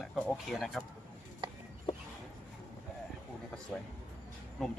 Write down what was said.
ก็โอเคนะครับ คู่นี้ก็สวย นุ่ม